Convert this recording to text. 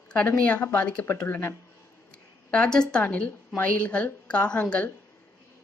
கடுமையாக பாதிக்கப்பட்டுள்ளன. ராஜஸ்தானில் மயில்கள், காகங்கள்.